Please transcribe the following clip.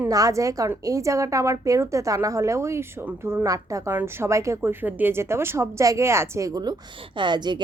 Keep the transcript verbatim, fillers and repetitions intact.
না যায়, কারণ এই জায়গাটা আবার পেরোতে তা না হলে ওই ধরুন আটটা, কারণ সবাইকে কৈফিয়ত দিয়ে যেতে হবে, সব জায়গায় আছে এগুলো। যে।